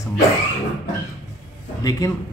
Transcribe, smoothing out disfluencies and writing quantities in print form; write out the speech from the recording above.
संबंध, लेकिन।